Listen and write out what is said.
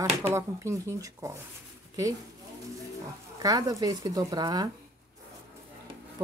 Coloca um pinguinho de cola, ok? Ó, cada vez que dobrar,